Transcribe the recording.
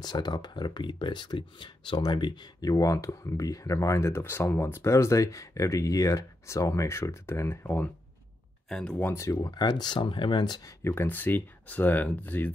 Set up repeat basically. So maybe you want to be reminded of someone's birthday every year, so make sure to turn it on. And once you add some events, you can see the